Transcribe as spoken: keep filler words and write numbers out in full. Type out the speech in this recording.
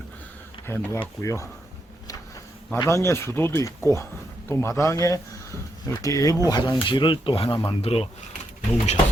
해 놓았고요. 마당에 수도도 있고 또 마당에 이렇게 외부 화장실을 또 하나 만들어 놓으셨습니다.